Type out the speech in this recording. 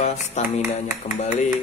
Stamina-nya kembali.